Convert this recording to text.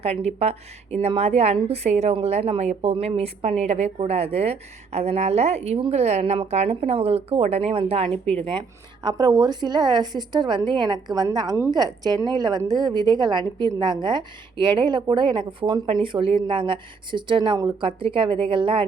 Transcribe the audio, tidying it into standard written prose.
கண்டிப்பாக இந்த மாதிரி அன்பு செய்கிறவங்கள நம்ம எப்போவுமே மிஸ் பண்ணிடவே கூடாது. அதனால் இவங்க நமக்கு அனுப்புனவங்களுக்கு உடனே வந்து அனுப்பிடுவேன். அப்புறம் ஒரு சில சிஸ்டர் வந்து எனக்கு வந்து அங்கே சென்னையில் வந்து விதைகள் அனுப்பியிருந்தாங்க. இடையில கூட எனக்கு ஃபோன் பண்ணி சொல்லியிருந்தாங்க, சிஸ்டர் நான் உங்களுக்கு கத்திரிக்காய் விதைகள்லாம்.